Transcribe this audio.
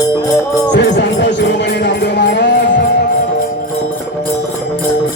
Shri Sant Shiromani Namdev Maharaj.